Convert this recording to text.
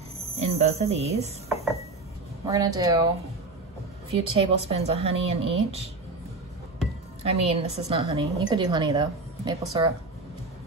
In both of these. We're gonna do a few tablespoons of honey in each. I mean, this is not honey. You could do honey though, maple syrup.